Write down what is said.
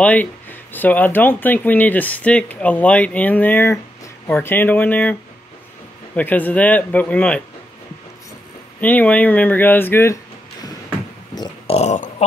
Light. So I don't think we need to stick a light in there or a candle in there because of that, but we might. Anyway, remember, guys, good.